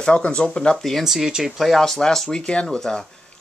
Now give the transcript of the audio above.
Falcons opened up the NCHA playoffs last weekend with a